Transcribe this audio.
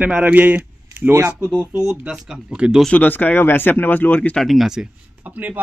में आ रहा भैया ये लोअर? आपको 210 का। ओके, 210 का आएगा। वैसे अपने पास लोअर की स्टार्टिंग कहाँ से? अपने पास।